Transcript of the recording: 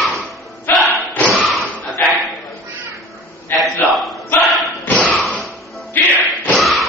Five. Okay? That's slow. Five. Here.